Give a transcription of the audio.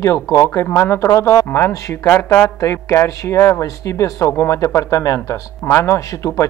Dėl ko, kaip man atrodo, man šį kartą taip keršija Valstybės saugumo departamentas. Mano šitų pačių.